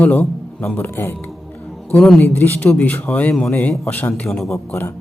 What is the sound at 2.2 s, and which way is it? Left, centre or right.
Speech, left.